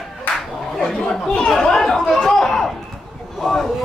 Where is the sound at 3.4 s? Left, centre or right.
Centre.